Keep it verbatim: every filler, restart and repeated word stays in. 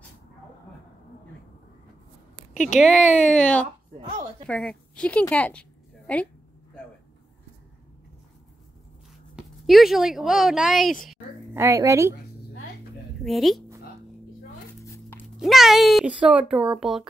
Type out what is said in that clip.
Good girl. Oh, for her. She can catch. Ready? That way. Usually, whoa, nice. All right, ready? Ready? Nice. It's so adorable.